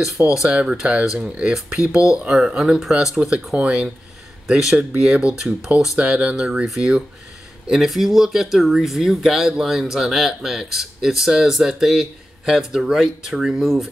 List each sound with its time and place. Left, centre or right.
0.3 s speech: centre